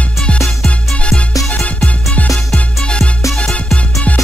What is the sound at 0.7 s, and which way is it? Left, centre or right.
Music, centre.